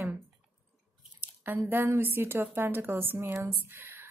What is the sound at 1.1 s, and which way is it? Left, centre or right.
Drip, right.